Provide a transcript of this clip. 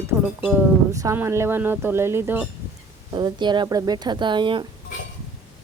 થોડુંક સામાન લેવાનો હતો, લઈ લીધો. અત્યારે આપણે બેઠા હતા અહીંયા.